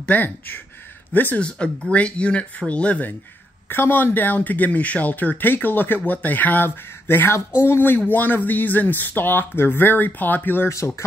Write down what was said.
Bench. This is a great unit for living. Come on down to Gimmeshelter. Take a look at what they have. They have only one of these in stock. They're very popular, so come.